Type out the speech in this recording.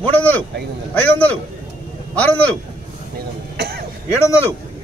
300, 500, 600, 700.